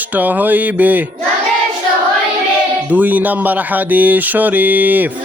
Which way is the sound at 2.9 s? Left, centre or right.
Right.